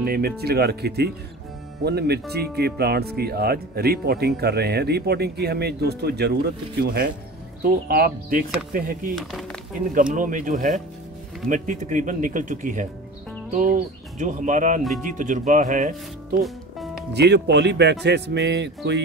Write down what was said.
ने मिर्ची लगा रखी थी, उन मिर्ची के प्लांट्स की आज रीपॉटिंग कर रहे हैं। रीपॉटिंग की हमें दोस्तों ज़रूरत क्यों है, तो आप देख सकते हैं कि इन गमलों में जो है मिट्टी तकरीबन निकल चुकी है। तो जो हमारा निजी तजुर्बा है, तो ये जो पॉली बैग्स है इसमें कोई